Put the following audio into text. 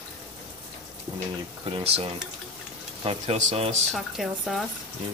And then you put in some cocktail sauce. Cocktail sauce.